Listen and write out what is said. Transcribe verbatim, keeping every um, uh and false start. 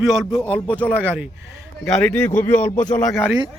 অল্প অল্প চলা গাড়ি, গাড়িটি খুবই অল্প চলা গাড়ি।